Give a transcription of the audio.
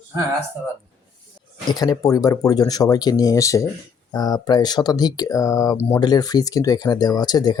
হ্যাঁ, আসতে পারবে। এখানে পরিবার পরিজন সবাইকে নিয়ে এসে প্রায় শতাধিক মডেলের ফ্রিজ কিন্তু এখানে দেওয়া আছে। দেখা।